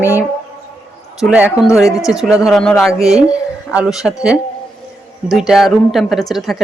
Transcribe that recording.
আমি চুলা এখন ধরে দিচ্ছি। চুলা ধরানোর আগেই আলুর সাথে দুইটা রুম টেম্পারেচারে থাকা।